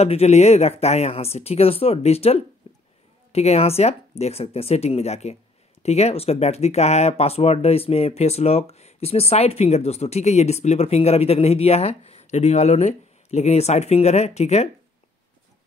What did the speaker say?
Detail ये रखता है यहाँ से, ठीक है दोस्तों, डिजिटल, ठीक है, यहाँ से आप देख सकते हैं सेटिंग में जाके, ठीक है। उसके बाद बैटरी का है, पासवर्ड, इसमें फेस लॉक, इसमें साइड फिंगर दोस्तों, ठीक है, ये डिस्प्ले पर फिंगर अभी तक नहीं दिया है रेडमी वालों ने, लेकिन ये साइड फिंगर है, ठीक है।